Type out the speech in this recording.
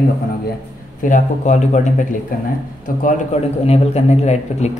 Open हो गया। फिर आपको कॉल रिकॉर्डिंग पे क्लिक करना है। तो कॉल रिकॉर्डिंग को इनेबल करने के लिए राइट पे क्लिक।